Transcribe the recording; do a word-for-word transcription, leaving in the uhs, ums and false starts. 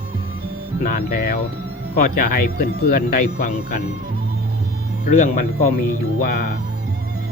นานแล้วก็จะให้เพื่อนๆได้ฟังกัน เรื่องมันก็มีอยู่ว่า